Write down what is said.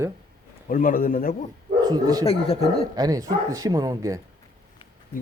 얼마나 됐느냐고? 수도 캐기 시작한 지? 아니, 수도 심어 놓은 게.